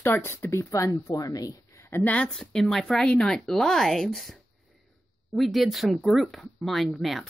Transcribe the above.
Starts to be fun for me. And that's in my Friday Night Lives, we did some group mind maps.